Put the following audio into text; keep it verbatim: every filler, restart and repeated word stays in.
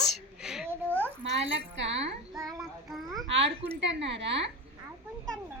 మీరు మాలక్క మాలక్క ఆడుకుంటున్నారా? ఆడుకుంటున్నారా?